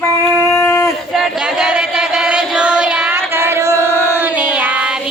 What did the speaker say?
5. ટગર ટગર જોયા કરું ને આવી.